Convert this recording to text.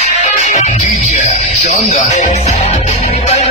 DJ Chanda.